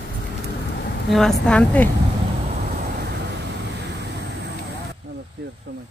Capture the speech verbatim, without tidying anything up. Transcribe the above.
Es bastante. No, las piedras están aquí.